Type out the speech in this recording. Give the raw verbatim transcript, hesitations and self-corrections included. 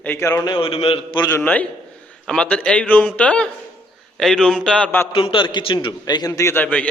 এই কারণে ওই রুমের প্রয়োজন নাই আমাদের। এই রুমটা, এই রুমটা আর বাথরুমটা আর কিচেন রুম এইখান থেকে যাবে।